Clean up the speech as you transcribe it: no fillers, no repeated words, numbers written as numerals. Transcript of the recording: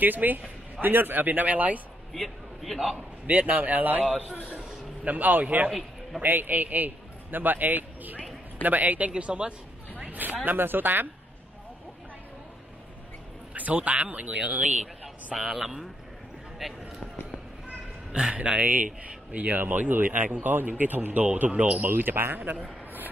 Excuse me? Do you know Vietnam Airlines? Vietnam. Vietnam Airlines. Number, oh, here. Eight. Eight, eight, eight. Number 8. Number 8, thank you so much. Number số 8. Số 8 mọi người ơi. Xa lắm. Đây, bây giờ mỗi người ai cũng có những cái thùng đồ bự chà bá đó đó.